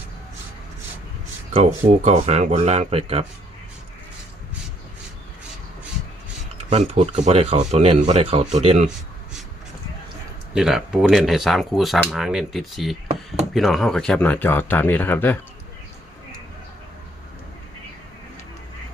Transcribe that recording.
เก้าคู่เก้าหางบนล่างไปกลับ วันพุธก็บ่ได้เข้าตัวเน้นบ่ได้เข้าตัวเด่น นี่แหละปูเน้นให้สามคู่สามหางเน้นติดสี พี่น้องเฮาก็แคปหน้าจอตามนี้นะครับเด้อ